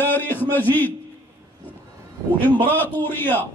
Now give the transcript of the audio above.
تاريخ مجيد وإمبراطورية.